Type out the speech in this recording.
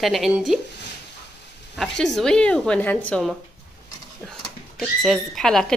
كان عندي، عرفتي زوين ها نتوما كتهز بحال هكا.